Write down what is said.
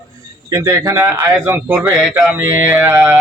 কিন্তু এখানে আয়োজন করবে এটা আমি।